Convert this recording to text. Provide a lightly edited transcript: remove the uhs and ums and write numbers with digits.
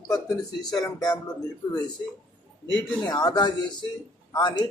ఉత్పత్తిని శ్రీశైలం డ్యాంలో నిలిపివేసి నీటిని ఆదా చేసి ఆ నీటి.